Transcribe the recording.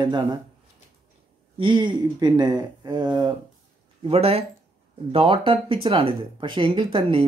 എന്താണ് ഈ പിന്നെ ഇവിടെ ഡോട്ടഡ് പിക്ചറാണിത്. പക്ഷേ എങ്കിൽ തന്നെയും.